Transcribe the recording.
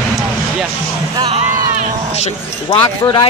Yeah. Rockford.